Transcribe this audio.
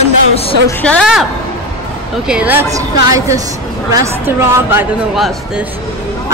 Knows, so shut up! Okay, let's try this restaurant. I don't know what's this.